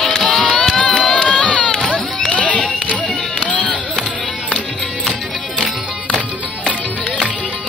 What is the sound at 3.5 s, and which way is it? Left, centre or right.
Chop, left.